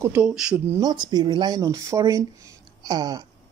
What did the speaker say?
Sokoto should not be relying on foreign.